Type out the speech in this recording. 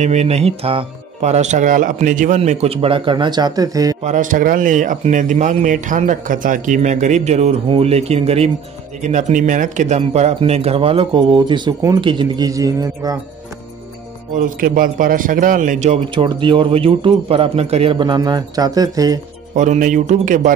में नहीं था। पारस ठकराल अपने जीवन में कुछ बड़ा करना चाहते थे। पारस ठकराल ने अपने दिमाग में ठान रखा था कि मैं गरीब जरूर हूँ, लेकिन अपनी मेहनत के दम पर अपने घर वालों को बहुत ही सुकून की ज़िंदगी जीऊँगा। और उसके बाद पारस ठकराल ने जॉब छोड़ दी और वो यूट्यूब पर अपना करियर बनाना चाहते थे और उन्हें यूट्यूब के बारे